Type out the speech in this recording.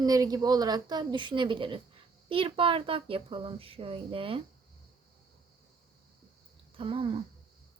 Gibi olarak da düşünebiliriz. Bir bardak yapalım şöyle. Tamam mı?